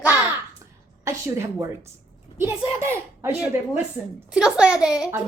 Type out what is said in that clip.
I should have worked. 일했어야 돼. I should have listened. 들었어야 돼. I